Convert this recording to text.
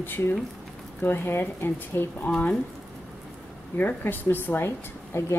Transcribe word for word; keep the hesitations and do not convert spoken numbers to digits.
To go ahead and tape on your Christmas light. Again,